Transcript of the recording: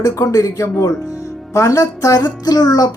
ഓടിക്കൊണ്ടിരിക്കുമ്പോൾ പല തരത്തിലുള്ള